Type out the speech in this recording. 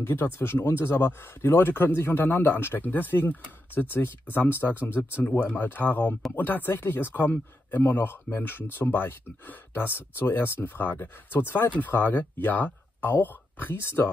Gitter zwischen uns ist, aber die Leute könnten sich untereinander anstecken. Deswegen sitze ich samstags um 17 Uhr im Altarraum. Und tatsächlich, es kommen immer noch Menschen zum Beichten. Das zur ersten Frage. Zur zweiten Frage, ja, auch Priester.